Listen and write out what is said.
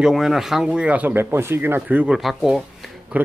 경우에는 한국에 가서 몇 번씩이나 교육을 받고.